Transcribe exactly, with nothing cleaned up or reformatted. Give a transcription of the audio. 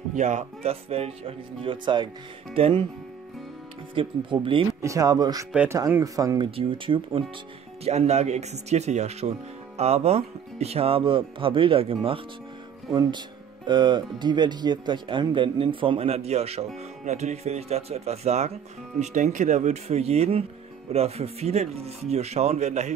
Ja, das werde ich euch in diesem Video zeigen. Denn es gibt ein Problem. Ich habe später angefangen mit YouTube und die Anlage existierte ja schon. Aber ich habe ein paar Bilder gemacht und äh, die werde ich jetzt gleich einblenden in Form einer Diashow. Und natürlich werde ich dazu etwas sagen und ich denke, da wird für jeden oder für viele, die dieses Video schauen, werden da